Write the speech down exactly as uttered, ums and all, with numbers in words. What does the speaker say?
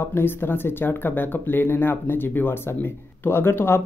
आपने इस तरह से चैट का बैकअप ले लेना है अपने जीबी व्हाट्सएप में। तो अगर तो आप।